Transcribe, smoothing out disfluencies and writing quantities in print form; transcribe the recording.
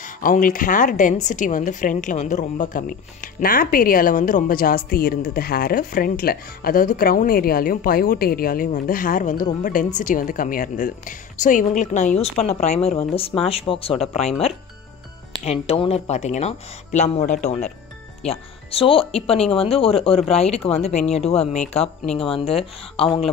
அவங்களுக்கு hair density வந்து ஃப்ரண்ட்டில் வந்து ரொம்ப கம்மி. நாப் ஏரியாவில் வந்து ரொம்ப ஜாஸ்தி இருந்தது ஹேரு. ஃப்ரண்ட்டில், அதாவது க்ரௌன் ஏரியாலையும் பைவோட் ஏரியாலையும் வந்து ஹேர் வந்து ரொம்ப டென்சிட்டி வந்து கம்மியாக இருந்தது. ஸோ இவங்களுக்கு நான் யூஸ் பண்ண ப்ரைமர் வந்து ஸ்மாஷ் பாக்ஸோட primer and toner பார்த்தீங்கன்னா ப்ளம்மோட toner. Yeah, so இப்போ நீங்கள் வந்து ஒரு ப்ரைடுக்கு வந்து when you do a makeup, நீங்கள் வந்து அவங்கள